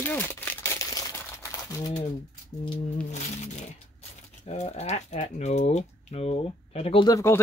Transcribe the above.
We go. Yeah. No. Technical difficulty.